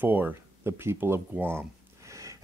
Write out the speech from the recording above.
For the people of Guam.